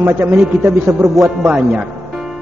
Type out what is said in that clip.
Macam ini kita bisa berbuat banyak.